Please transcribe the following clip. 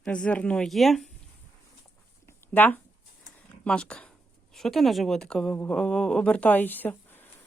Зерно є. Да? Машка, що ти на животика обертаєшся?